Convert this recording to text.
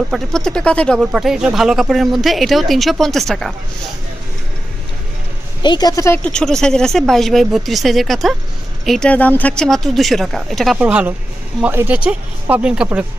পাটের, প্রত্যেকটা কাঁথাই ডবল পাটের, এটা ভালো কাপড়ের মধ্যে, এটাও 350 টাকা। এই কাঁথাটা একটু ছোট সাইজের আছে, 22 বাই 32 সাইজের কাঁথা, এইটার দাম থাকছে মাত্র 200 টাকা। এটা কাপড় ভালো, এটা হচ্ছে পবলিন কাপড়ের।